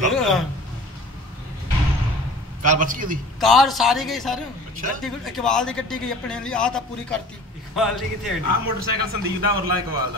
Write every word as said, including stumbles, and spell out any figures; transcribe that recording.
کار بچ گئی اوہدی؟ کار ساری گئی سر۔ گڈی اقبال دی گڈی گئی اپنے لئی، آہ تاں پوری کرتی۔ اقبال دی کتھے؟ آ موٹر سائیکل سندیپ دا، اورلا اقبال دا۔